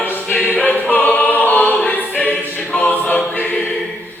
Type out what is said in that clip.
Гетьмани, Січі козаки.